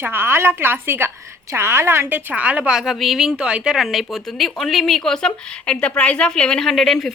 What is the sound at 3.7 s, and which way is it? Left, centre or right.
Speech, centre.